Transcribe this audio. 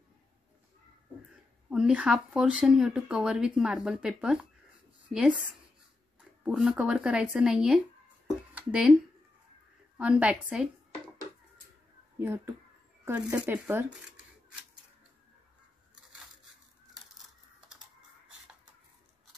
Only half portion you have to cover with marble paper. Yes, पूर्ण cover करायचं नाहीये. Then on back side you have to cut the paper.